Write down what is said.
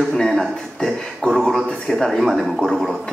くねなんて言ってゴロゴロってつけたら、今でもゴロゴロって。